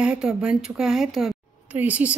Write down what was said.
है तो अब बन चुका है। तो इसी।